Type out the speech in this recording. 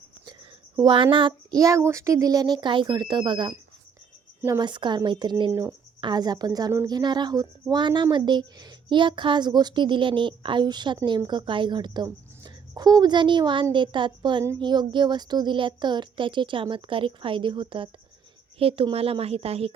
वाणात या गोष्टी दिल्याने काय घडतं बघा. नमस्कार मैत्रिणींनो, आज आपण जाणून घेणार आहोत वाणामध्ये या खास गोष्टी दिल्याने आयुष्यात नेमकं काय घडतं. खूप जणी वाण देतात, पण योग्य वस्तू दिल्या तर त्याचे चमत्कारिक फायदे होतात, हे तुम्हाला माहीत आहे का?